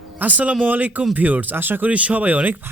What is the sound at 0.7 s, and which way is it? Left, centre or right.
Speech, right.